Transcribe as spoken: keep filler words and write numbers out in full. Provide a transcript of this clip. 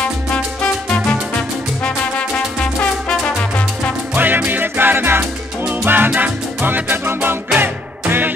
Oye mi descarga cubana con este trombón que, que.